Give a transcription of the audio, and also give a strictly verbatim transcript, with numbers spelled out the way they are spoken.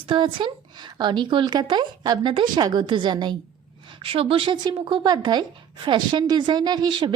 আছেন। অনি কলকাতায় আপনাদের স্বাগত জানাই। সব্যসাচী মুখোপাধ্যায় ফ্যাশন ডিজাইনার হিসেবে।